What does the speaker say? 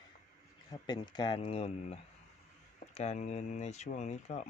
ถ้าเป็นการเงิน การเงินในช่วงนี้ก็